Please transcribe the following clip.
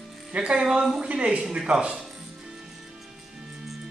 Ja, kan je wel een boekje lezen in de kast?